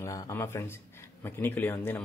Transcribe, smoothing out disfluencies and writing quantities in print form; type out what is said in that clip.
ஆமாம் ஃப்ரெண்ட்ஸ், நம்ம கிண்ணிக்குழியை வந்து நம்ம.